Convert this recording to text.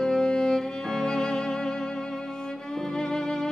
(no speech)